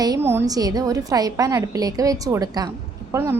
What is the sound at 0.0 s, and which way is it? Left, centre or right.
A woman's voice, centre.